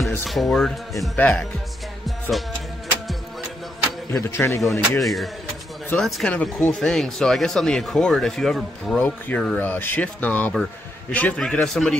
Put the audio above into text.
Is forward and back. So you hear the tranny going in gear here. So that's kind of a cool thing. So I guess on the Accord, if you ever broke your shift knob or your shifter, you could have somebody